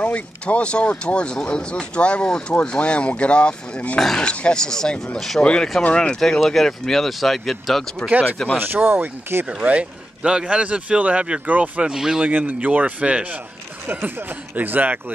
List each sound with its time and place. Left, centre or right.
0.0 s speech: left
4.0 s speech: centre
4.3 s speech: centre
5.4 s speech: centre
8.0 s speech: left
8.5 s speech: right
9.5 s speech: right
11.9 s a man's voice: centre
12.3 s speech: right
13.8 s speech: right